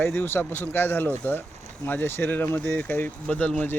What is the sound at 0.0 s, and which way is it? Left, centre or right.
Speech, left.